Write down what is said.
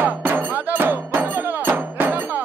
Madhav.